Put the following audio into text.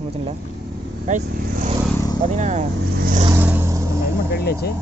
பிரச்சனை இல்லை. கைஸ் பார்த்தீங்கன்னா நம்ம ஹெல்மெட் கடையிலாச்சு.